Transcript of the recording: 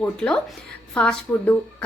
పోర్ట్లో fast food.